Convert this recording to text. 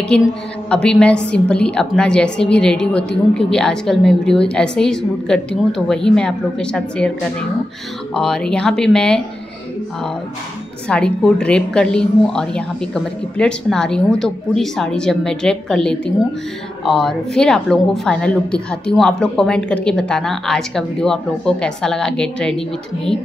लेकिन अभी मैं सिंपली अपना जैसे भी रेडी होती हूँ, क्योंकि आजकल मैं वीडियो ऐसे ही शूट करती हूँ, तो वही मैं आप लोगों के साथ शेयर कर रही हूँ। और यहाँ पे मैं साड़ी को ड्रेप कर ली हूँ और यहाँ पे कमर की प्लेट्स बना रही हूँ। तो पूरी साड़ी जब मैं ड्रेप कर लेती हूँ और फिर आप लोगों को फाइनल लुक दिखाती हूँ। आप लोग कमेंट करके बताना आज का वीडियो आप लोगों को कैसा लगा, get ready with me.